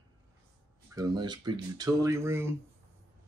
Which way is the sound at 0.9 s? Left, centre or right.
Centre.